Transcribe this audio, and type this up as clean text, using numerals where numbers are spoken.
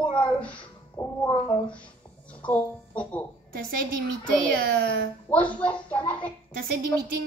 T'essaies d'imiter. Wesh, wesh, canapé. T'essaies d'imiter.